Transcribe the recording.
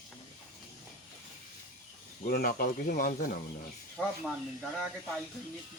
গরু নাকাল কিছু মানছে না মনে হয়। সব মানবেন, তারা আগে পাইছে।